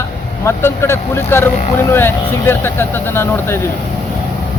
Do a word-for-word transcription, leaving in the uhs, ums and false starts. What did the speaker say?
ಮತ್ತೊಂದು ಕಡೆ ಕೂಲಿಕಾರರಿಗೂ ಕೂಲಿನೂ ಸಿಗದೇ ಇರ್ತಕ್ಕಂಥದ್ದನ್ನು ನೋಡ್ತಾ ಇದ್ದೀವಿ.